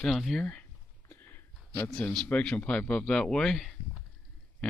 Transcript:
Down here. That's the inspection pipe up that way.